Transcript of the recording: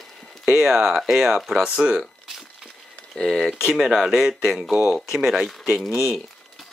エア、エアプラス、キメラ0.5、キメラ1.2。